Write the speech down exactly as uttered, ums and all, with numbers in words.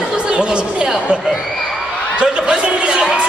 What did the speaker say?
곳을 가시면 돼요. 자, 이제 박수 한번 주시죠. 박수.